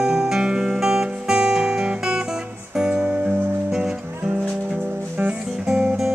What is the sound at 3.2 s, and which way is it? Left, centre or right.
Music, right.